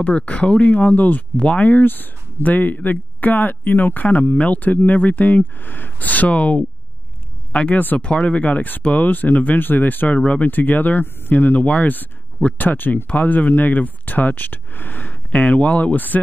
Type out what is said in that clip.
Rubber coating on those wires, they got, you know, kind of melted and everything. So I guess a part of it got exposed, and eventually they started rubbing together, and then the wires were touching, positive and negative touched. And while it was sitting